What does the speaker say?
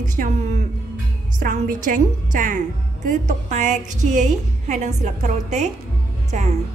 ខ្ញុំស្រង់វាចេញចា គឺទុកតែខ្ជាយហើយនិងស្លឹកក្រូចទេចា។